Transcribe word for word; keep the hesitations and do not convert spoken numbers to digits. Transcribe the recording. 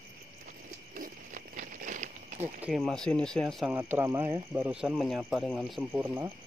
Oke, masinisnya sangat ramah ya, barusan menyapa dengan sempurna.